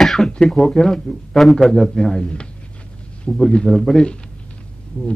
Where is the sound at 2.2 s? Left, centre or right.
Centre.